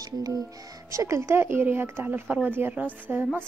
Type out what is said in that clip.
اللي بشكل دائري هكذا على الفروه ديال الراس.